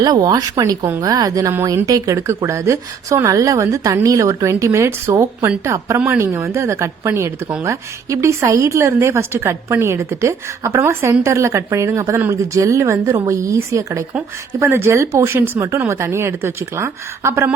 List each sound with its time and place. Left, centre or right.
0.0 s speech: right
2.1 s a woman's voice: right